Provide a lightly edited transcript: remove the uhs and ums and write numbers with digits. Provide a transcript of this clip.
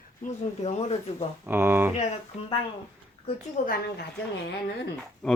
무슨 병으로 죽어. 그래가 금방 그 죽어가는 과정에는.